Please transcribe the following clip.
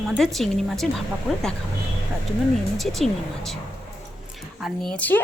আমাদের চিংড়ি মাছের ভাপা করে দেখাবো। তার জন্য নিয়ে নিয়েছি চিংড়ি মাছ, আর নিয়েছি।